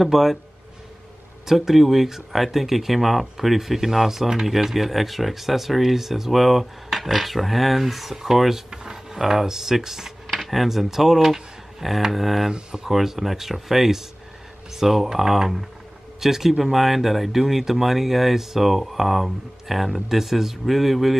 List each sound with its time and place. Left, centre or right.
0.0 s speech: centre
1.4 s speech: centre
8.6 s drawer open or close: centre
9.1 s speech: centre
12.4 s speech: centre